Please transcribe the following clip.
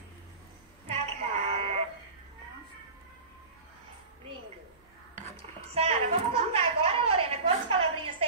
Cavalo. Lindo. Sara, vamos contar agora, Lorena, quantas palavrinhas tem?